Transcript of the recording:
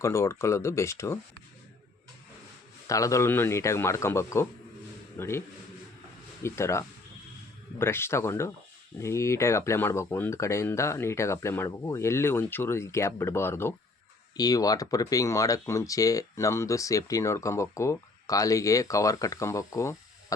ಹೊಡ್ಕೊಳ್ಳೋದು best. ತಳದಲ್ಲೂ ನೀಟಾಗಿ ಮಾಡ್ಕೊಬೇಕು. ನೋಡಿ, ಈ ಥರ ಬ್ರಷ್ ತಗೊಂಡು ನೀಟಾಗಿ ಅಪ್ಲೈ ಮಾಡಬೇಕು. ಒಂದು ಕಡೆಯಿಂದ ನೀಟಾಗಿ ಅಪ್ಲೈ ಮಾಡಬೇಕು. ಎಲ್ಲಿ ಒಂಚೂರು ಗ್ಯಾಪ್ ಬಿಡಬಾರ್ದು. ಈ ವಾಟರ್ ಪ್ರೂಫಿಂಗ್ ಮಾಡೋಕ್ಕೆ ಮುಂಚೆ ನಮ್ಮದು ಸೇಫ್ಟಿ ನೋಡ್ಕೊಬೇಕು. ಕಾಲಿಗೆ ಕವರ್ ಕಟ್ಕೊಬೇಕು.